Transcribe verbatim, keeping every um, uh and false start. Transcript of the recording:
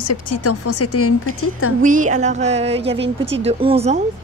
Ces petits enfants, c'était une petite? Oui, alors euh, il y avait une petite de onze ans.